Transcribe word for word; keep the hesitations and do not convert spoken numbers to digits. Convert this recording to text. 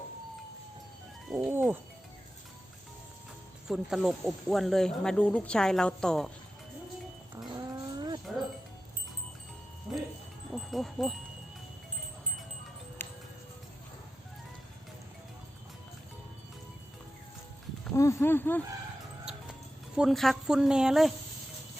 โอ้ ฝุ่นตลบอบอวนเลย มาดูลูกชายเราต่อ อ๊าด โอ้โหโห อือหือหือ ฝุ่นคักฝุ่นแน่เลย